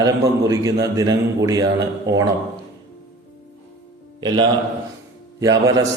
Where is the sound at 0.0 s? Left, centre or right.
Centre.